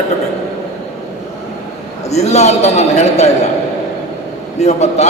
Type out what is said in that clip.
ಕಟ್ಟಬೇಕು. ಅದಿಲ್ಲ ಅಂತ ನಾನು ಹೇಳ್ತಾ ಇಲ್ಲ. ನೀವೊಬ್ಬ.